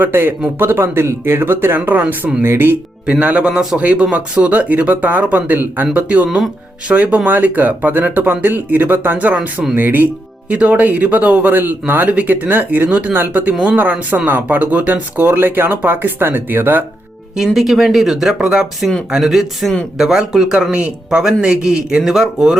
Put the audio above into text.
30 പന്തിൽ 72 റൺസും നേടി. പിന്നാലെ വന്ന സൊഹൈബ് മക്സൂദ് 26 പന്തിൽ 51ഉം ഷൊയ്ബ് മാലിക് 18 പന്തിൽ 25 റൺസും നേടി. ഇതോടെ 20 ഓവറിൽ 4 വിക്കറ്റിന് 243 റൺസ് എന്ന പടുകൂറ്റൻ സ്കോറിലേക്കാണ് പാകിസ്ഥാൻ എത്തിയത്. ഇന്ത്യക്ക് വേണ്ടി രുദ്രപ്രതാപ് സിംഗ്, അനുരീത് സിംഗ്, ധവാൽ കുൽക്കർണി, പവൻ നേഗി എന്നിവർ ഓരോ